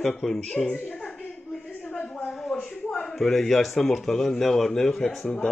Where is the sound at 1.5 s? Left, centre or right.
Centre.